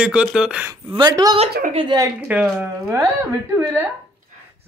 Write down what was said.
देखो तो बटुआ को छोड़ के जाएंगे। बेटू मेरा।